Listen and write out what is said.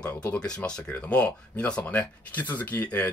回お届けしましたけれども、皆様ね、引き続き、